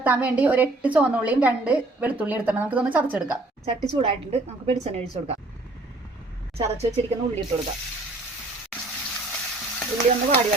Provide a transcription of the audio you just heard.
വേണ്ടി ഒരു 8 ചുവന്നുള്ളിയും 2 വെളുത്തുള്ളി എടുത്തിട്ട് നമുക്കിതൊന്ന് ചതച്ചെടുക്കാം. ചട്ടി ചൂടായിട്ടുണ്ട്. നമുക്ക് വെളിച്ചെണ്ണ ഒഴിച്ചു കൊടുക്കാം. ചതച്ച് വെച്ചിരിക്കുന്ന ഉള്ളി ഇട്ട് കൊടുക്കാം. ഉള്ളി ഒന്ന് വാടി.